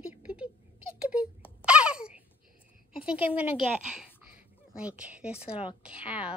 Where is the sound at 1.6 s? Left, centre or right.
Centre.